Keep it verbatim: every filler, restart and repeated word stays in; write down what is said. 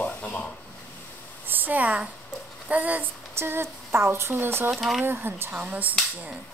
短的嘛。是呀，但是就是导出的时候，它会很长的时间。